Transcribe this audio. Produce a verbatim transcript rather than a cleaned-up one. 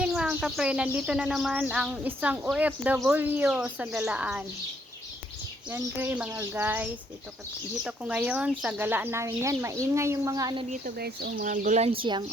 Mga kapre, nandito na naman ang isang O F W sa Galaan. Yan kayo mga guys, dito, dito ko ngayon sa galaan namin yan. Maingay yung mga ano dito guys, o mga gulansyang.